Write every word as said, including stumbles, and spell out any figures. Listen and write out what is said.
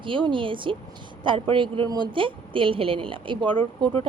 লাগিয়েও নিয়েছি। তারপরে এগুলোর মধ্যে তেল ঢেলে নিলাম। এই বড় কৌটোটা।